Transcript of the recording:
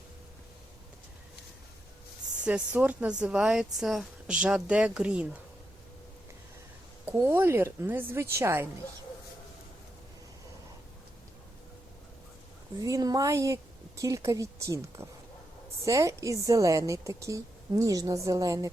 Це сорт називається Жаде Грін. Колір незвичайний. Він має кілька відтінків. Це і зелений такий, ніжно-зелений.